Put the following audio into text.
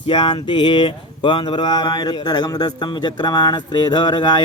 శాంతిః. ఓం సర్వాయుత్తరగం తదస్తం విచక్రమాణ శ్రీధోరగాయ.